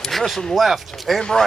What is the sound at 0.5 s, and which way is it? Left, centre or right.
Speech, centre.